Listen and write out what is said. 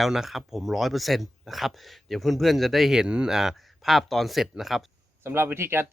แล้วนะครับผม100%นะครับเดี๋ยวเพื่อนๆจะได้เห็น ภาพตอนเสร็จนะครับสำหรับวิธีการ